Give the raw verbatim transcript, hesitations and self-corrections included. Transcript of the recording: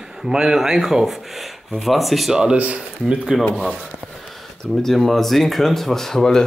Meinen Einkauf, was ich so alles mitgenommen habe. Damit ihr mal sehen könnt, was, weil